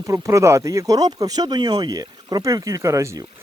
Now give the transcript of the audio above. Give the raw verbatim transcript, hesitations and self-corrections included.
Продати. Є коробка, все до нього є. Кропив кілька разів.